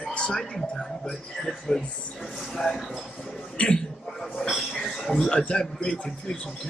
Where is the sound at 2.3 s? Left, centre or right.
Centre.